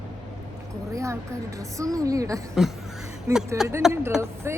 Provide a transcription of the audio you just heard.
കുറേ ആൾക്കാർ ഡ്രസ്സൊന്നും ഇല്ല ഇവിടെ. മിത്തുവേട്ടന് ഡ്രസ്സേ.